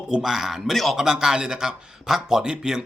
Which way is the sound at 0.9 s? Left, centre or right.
Centre.